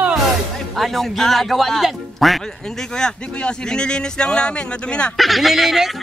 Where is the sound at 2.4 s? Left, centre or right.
Centre.